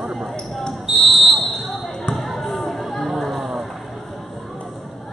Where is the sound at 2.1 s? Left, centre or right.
Centre.